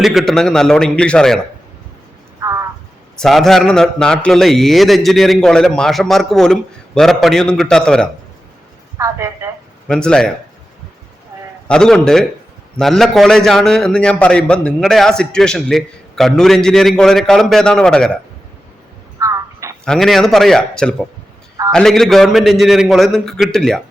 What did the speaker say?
കിട്ടണമെങ്കിൽ നല്ലോണം ഇംഗ്ലീഷ് അറിയണം. സാധാരണ നാട്ടിലുള്ള ഏത് എഞ്ചിനീയറിംഗ് കോളേജിലെ മാഷന്മാർക്ക് പോലും വേറെ പണിയൊന്നും കിട്ടാത്തവരാണ്. മനസ്സിലായ? അതുകൊണ്ട് നല്ല കോളേജാണ് എന്ന് ഞാൻ പറയുമ്പോൾ നിങ്ങളുടെ ആ സിറ്റുവേഷനിൽ കണ്ണൂർ എഞ്ചിനീയറിംഗ് കോളേജിനേക്കാളും ഭേദമാണ് വടകര. അങ്ങനെയാണ് പറയാ ചിലപ്പോൾ. അല്ലെങ്കിൽ government engineering college നിങ്ങൾക്ക് കിട്ടില്ല.